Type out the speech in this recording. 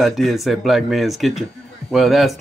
I did say Black Man's Kitchen. Well, that's